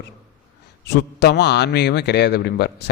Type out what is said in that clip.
சுத்தமாக ஆன்மீகமே கிடையாது அப்படிம்பார்.